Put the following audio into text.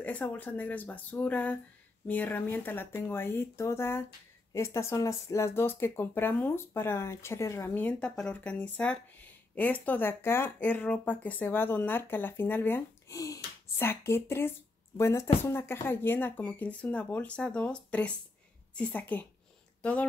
Esa bolsa negra es basura. Mi herramienta la tengo ahí toda. Estas son las dos que compramos para echar herramienta, para organizar. Esto de acá es ropa que se va a donar, que a la final, vean, saqué tres. Bueno, esta es una caja llena, como quien dice una bolsa, dos, tres. Sí saqué. Todo.